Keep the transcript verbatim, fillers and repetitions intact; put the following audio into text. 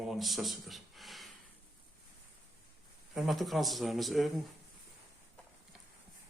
Olan hissəsidir. Hörmətli kanal izləyicilərimiz, evin.